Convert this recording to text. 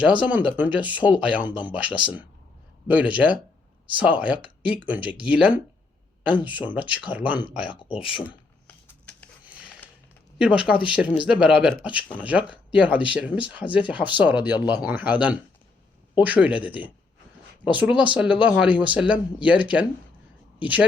Zaman da önce sol ayağından başlasın. Böylece sağ ayak ilk önce giyilen, en sonra çıkarılan ayak olsun. Bir başka hadis-i şerifimizle beraber açıklanacak. Diğer hadis-i şerifimiz Hazreti Hafsa radıyallahu anhadan. O şöyle dedi. Resulullah sallallahu aleyhi ve sellem yerken, içerken